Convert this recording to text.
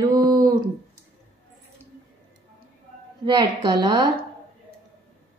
Balloon. Red color.